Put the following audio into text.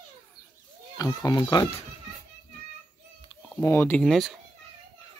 Acum am mâncat. Acum o odihnesc.